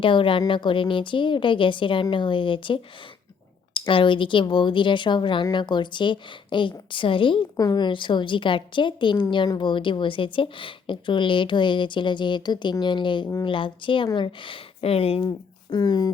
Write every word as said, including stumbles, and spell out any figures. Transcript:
এটাও রান্না করে নিয়েছি, ওটা গ্যাসে রান্না হয়ে গেছে। আর ওইদিকে বৌদিরা সব রান্না করছে, এই সরি সবজি কাটছে। তিনজন বৌদি বসেছে, একটু লেট হয়ে গেছিলো যেহেতু তিনজন লাগছে আমার।